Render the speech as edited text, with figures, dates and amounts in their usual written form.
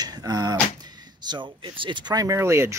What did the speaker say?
So it's primarily a